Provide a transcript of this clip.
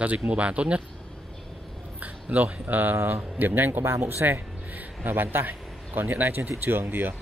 Giao dịch mua bán tốt nhất. Rồi, điểm nhanh có 3 mẫu xe bán tải. Còn hiện nay trên thị trường thì